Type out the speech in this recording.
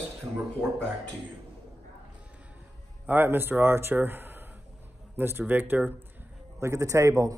And report back to you. All right, Mr. Archer, Mr. Victor, look at the table.